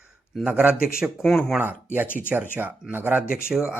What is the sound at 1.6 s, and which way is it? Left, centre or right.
Speech, right.